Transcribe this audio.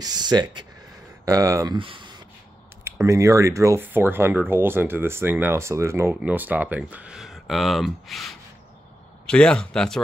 Sick. I mean, you already drilled 400 holes into this thing now, so there's no stopping. So yeah, that's where